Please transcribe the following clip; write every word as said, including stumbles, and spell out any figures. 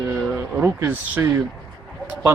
Руки з шиї.